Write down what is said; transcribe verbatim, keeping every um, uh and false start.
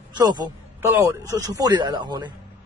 شوفوا طلعوا، شوفوا لي القلق هون.